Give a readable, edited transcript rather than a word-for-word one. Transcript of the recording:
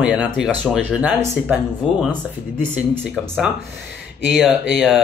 Et à l'intégration régionale. C'est pas nouveau, hein, ça fait des décennies que c'est comme ça. Et